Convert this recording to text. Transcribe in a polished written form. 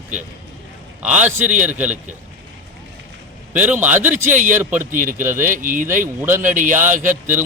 ஆசிரியர்களுக்கு பெரும் அதிர்ச்சியை ஏற்படுத்தி இருக்கிறது. இதை உடனடியாக.